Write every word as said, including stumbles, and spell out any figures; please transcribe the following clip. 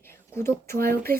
구독, 좋아요 필수.